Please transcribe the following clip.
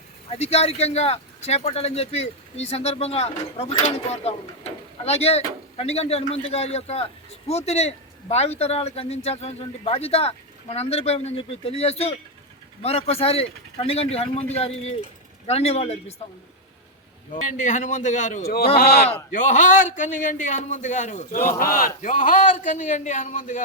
అధికారికంగా చేపట్టాలని చెప్పి ఈ సందర్భంగా ప్రభుత్వాన్ని కోరుతా ఉన్నాం. అలాగే కన్నెగంటి హనుమంతు గారి యొక్క స్ఫూర్తిని భావితరాలకు అందించాల్సినటువంటి బాధ్యత మనందరిపై ఉందని చెప్పి తెలియజేస్తూ మరొకసారి కన్నెగంటి హనుమంతు గారి ఘన నివాళులు అర్పిస్తా ఉన్నాం. హనుమంతు గారు జోహార్. జోహార్ కన్నెగంటి హనుమంతు గారు జోహార్. జోహార్ కన్నెగంటి హనుమంతు గారు.